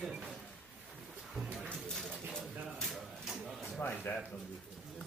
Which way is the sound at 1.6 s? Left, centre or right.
Centre.